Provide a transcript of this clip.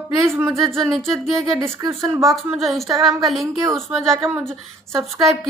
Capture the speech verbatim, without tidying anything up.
Please मुझे जो नीचे दिए गए डिस्क्रिप्शन बॉक्स में जो इंस्टाग्राम का लिंक है उसमें जाके मुझे सब्सक्राइब।